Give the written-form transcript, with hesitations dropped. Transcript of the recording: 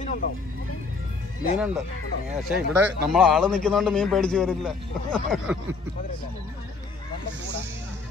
മീനുണ്ട്, പക്ഷെ ഇവിടെ നമ്മൾ ആള് നിൽക്കുന്നോണ്ട് മീൻ പേടിച്ച് വരില്ല.